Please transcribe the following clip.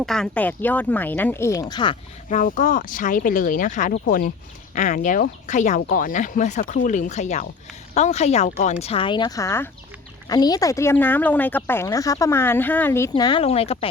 การแตกยอดใหม่นั่นเองค่ะ เราก็ใช้ไปเลยนะคะ ทุกคน เดี๋ยวเขย่าก่อนนะ เมื่อสักครู่ลืมเขย่า ต้องเขย่าก่อนใช้นะคะ อันนี้ไต่เตรียมน้ำลงในกระแป๋งนะคะ ประมาณ 5 ลิตรนะ ลงในกระแป๋ง